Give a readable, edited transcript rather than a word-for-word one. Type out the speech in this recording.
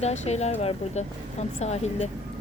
Güzel şeyler var burada. Tam sahilde.